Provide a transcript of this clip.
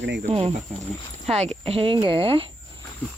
ಹಾಗೆ ಹೇಗೆ.